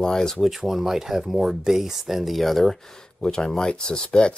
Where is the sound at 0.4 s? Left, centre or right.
Centre.